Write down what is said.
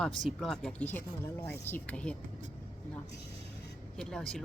อบ 10 รอบ อยากสิเฮ็ดมื้อละ 100 คลิปก็เฮ็ดเนาะ เฮ็ดแล้วสิ